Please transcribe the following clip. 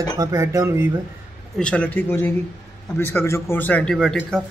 वहाँ पे head down हुई है, इंशाल्लाह ठीक हो जाएगी। अभी इसका जो कोर्स है एंटीबायोटिक का।